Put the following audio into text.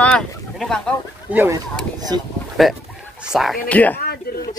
Ini pangkau. Iya wis. Si Pek Sagia.